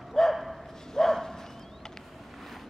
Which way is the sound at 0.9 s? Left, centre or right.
Centre.